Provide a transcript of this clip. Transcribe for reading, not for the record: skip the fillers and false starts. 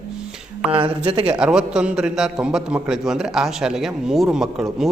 ಅದ್ರ ಜೊತೆಗೆ 61ರಿಂದ 90 ಮಕ್ಕಳಿದ್ವು ಅಂದರೆ ಆ ಶಾಲೆಗೆ ಮೂರು ಮಕ್ಕಳು.